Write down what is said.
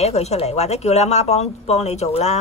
佢出嚟，或者叫你阿媽幫幫你做啦。